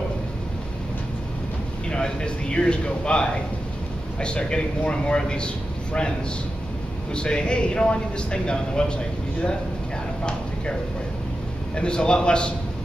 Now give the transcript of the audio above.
You know, as the years go by, I start getting more and more of these friends who say, hey, you know, I need this thing done on the website. Can you do that? Yeah, no problem. I'll take care of it for you. And there's a lot less